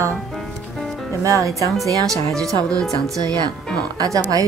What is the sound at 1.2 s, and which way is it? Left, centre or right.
Speech, right.